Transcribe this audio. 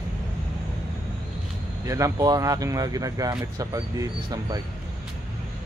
Yan lang po ang aking mga ginagamit sa paglinis ng bike.